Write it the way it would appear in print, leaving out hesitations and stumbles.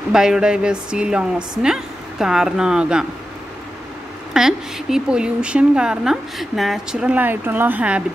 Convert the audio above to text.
Biodiversity ലോസിന് കാരണമാകാം. And ഈ pollution കാരണം നാച്ചുറലായിട്ടുള്ള.